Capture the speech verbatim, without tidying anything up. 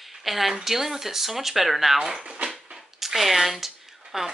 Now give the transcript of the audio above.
And I'm dealing with it so much better now. And um,